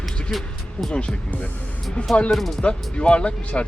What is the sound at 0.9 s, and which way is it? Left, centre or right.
Speech, left.